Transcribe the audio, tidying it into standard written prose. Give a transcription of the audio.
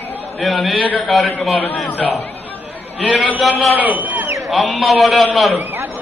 నేను అనేక కార్యక్రమాలు చేశా. ఈయన అన్నాడు అమ్మ ఒడి అన్నాడు.